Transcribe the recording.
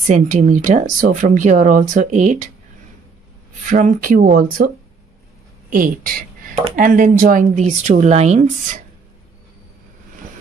Centimeter. So from here also 8, from Q also 8, and then join these two lines.